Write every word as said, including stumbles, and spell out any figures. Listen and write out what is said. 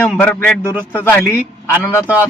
Number plate दुरुस्त झाली, आनंदाचं.